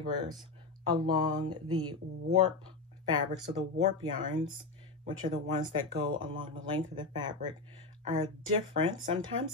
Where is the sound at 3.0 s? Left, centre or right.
Centre.